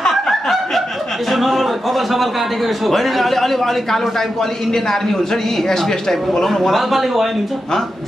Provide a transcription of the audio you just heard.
यसो नर्मल कपाल सपाल काटेको यसो। होइन, अलि अलि अलि कालो टाइपको, अलि इन्डियन आर्मी हुन्छ नि, एसपिएस टाइपको बोलाउनु। बाल पालेको भयो नि हुन्छ। हँ?